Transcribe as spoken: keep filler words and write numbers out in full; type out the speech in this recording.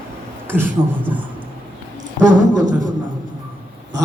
কৃষ্ণ কথা, বহু কথা শোনা।